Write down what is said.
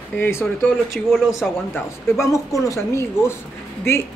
Sobre todo los chibolos aguantados. Vamos con los amigos de